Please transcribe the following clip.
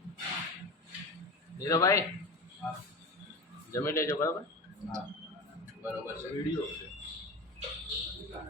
નીરવભાઈ, જમી લેજો, બરાબર? હા, બરોબર છે. વિડીયો છે.